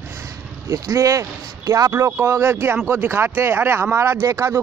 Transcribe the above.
इसलिए कि आप लोग कहोगे कि हमको दिखाते, अरे हमारा देखा।